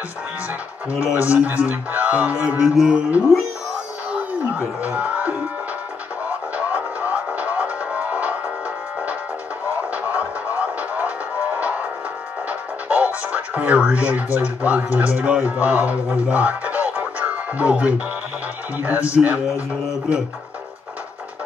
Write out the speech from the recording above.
Pleasing. Voilà, vidéo. Ball stretcher.